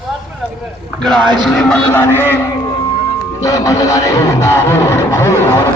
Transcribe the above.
ఇక్కడ ice cream బండ్లు కానీ ఇతర బండ్లు కానీ.